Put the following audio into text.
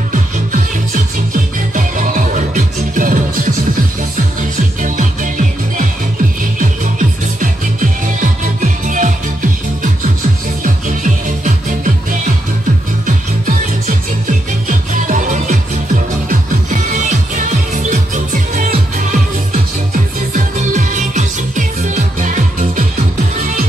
Ay, chiquita.